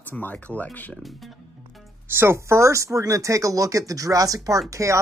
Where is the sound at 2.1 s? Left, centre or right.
Right.